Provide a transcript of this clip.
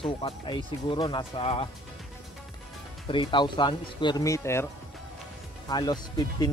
Sukat ay siguro nasa 3,000 square meter, halos 15.